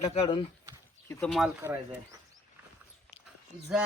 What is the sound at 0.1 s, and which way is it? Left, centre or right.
Speech, centre.